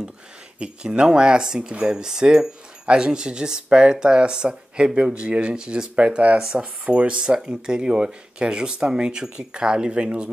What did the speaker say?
E que não é assim que deve ser, a gente desperta essa rebeldia, a gente desperta essa força interior, que é justamente o que Kali vem nos